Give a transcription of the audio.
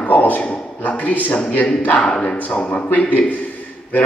Cosimo, la crisi ambientale, insomma, quindi.